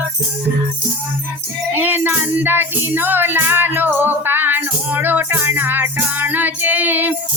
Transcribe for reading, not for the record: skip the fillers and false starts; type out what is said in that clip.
એ નંદજીનો લાલો કાનુડો ટણાટણ છે.